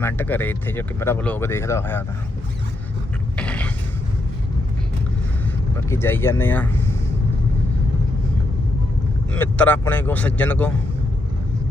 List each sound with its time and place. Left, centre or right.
0.0 s speech: centre
3.3 s mechanisms: centre
5.7 s speech: centre
9.3 s speech: centre